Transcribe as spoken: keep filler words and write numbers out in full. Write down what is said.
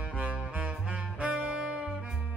(no speech)